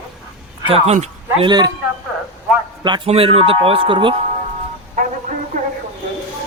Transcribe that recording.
তো এখন রেলের প্ল্যাটফর্মের মধ্যে প্রবেশ করব।